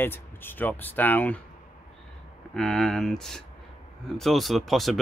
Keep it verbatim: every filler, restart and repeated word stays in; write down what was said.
Which drops down, and it's also the possibility.